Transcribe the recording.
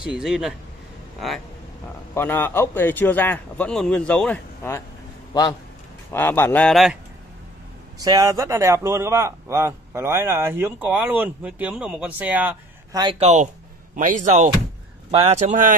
Chỉ zin này. Đấy. Còn ốc thì chưa ra, vẫn còn nguyên dấu này. Đấy. Vâng. Và bản lề đây. Xe rất là đẹp luôn các bạn. Vâng, phải nói là hiếm có luôn mới kiếm được một con xe hai cầu, máy dầu 3.2.